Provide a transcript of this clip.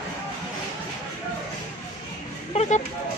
Buttercup.